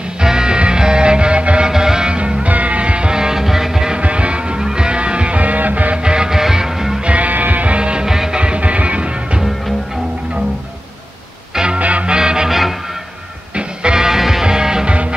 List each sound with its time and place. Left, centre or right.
0.2 s music: centre
1.7 s music: centre
3.9 s music: right
6.0 s music: centre
7.1 s music: right
7.7 s music: right
8.1 s music: centre
8.4 s music: right
11.5 s music: right
11.8 s music: right
12.2 s music: centre
12.4 s music: centre
13.6 s music: centre
14.9 s music: right